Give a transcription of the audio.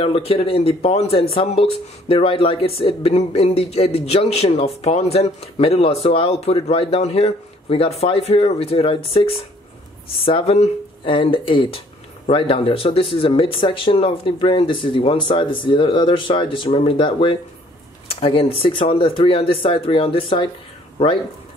Are located in the pons, and some books they write like it's at the junction of pons and medulla. So I'll put it right down here. We got 5 here, we write 6, 7, and 8 right down there. So this is a midsection of the brain. This is the one side, this is the other side. Just remember it that way. Again, 6 on the 3 on this side, 3 on this side, right?